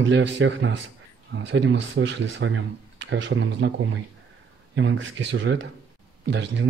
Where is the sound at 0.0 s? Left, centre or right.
Right.